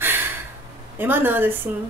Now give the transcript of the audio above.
Emanando, assim.